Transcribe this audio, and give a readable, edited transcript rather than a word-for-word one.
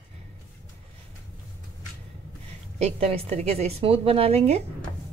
एकदम इस तरीके से स्मूथ बना लेंगे।